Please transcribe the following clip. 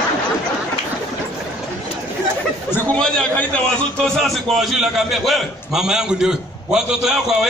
Siku moja akaita watoto sasa kwa shule, akaambia, wewe mama yangu ndio watoto yako.